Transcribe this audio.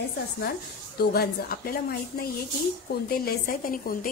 असणार दोघांचं. आपल्याला माहीत नाहीये की कोणते लेस आहेत आणि कोणते.